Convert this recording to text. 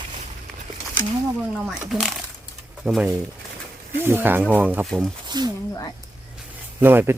เอามาเบิ่งหน่อไม้พี่น้อง หน่อไม้อยู่ข้างห้องครับผม นี่หยังอยู่ไอ้ หน่อไม้เป็น